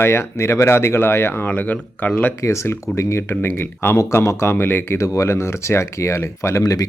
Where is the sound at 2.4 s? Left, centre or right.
Left.